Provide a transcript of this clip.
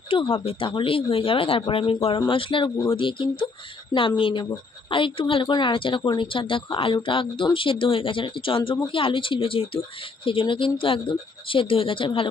একটু হবে, তাহলেই হয়ে যাবে। তারপরে আমি গরম মশলার গুঁড়ো দিয়ে কিন্তু নামিয়ে নেব। আর একটু ভালো করে নাড়াচাড়া করে নিচ্ছি। আর দেখো আলুটা একদম সেদ্ধ হয়ে গেছে। আর একটা চন্দ্রমুখী আলু ছিল যেহেতু, সেই জন্য কিন্তু একদম সেদ্ধ হয়ে গেছে। আর ভালো।